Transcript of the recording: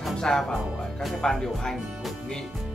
Tham gia vào các cái ban điều hành, hội nghị.